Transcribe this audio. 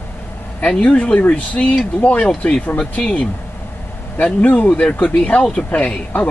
and usually received loyalty from a team that knew there could be hell to pay.